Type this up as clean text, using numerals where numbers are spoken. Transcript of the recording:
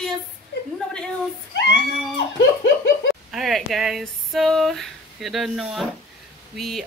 Nobody else. I know. Alright guys, so you don't know, we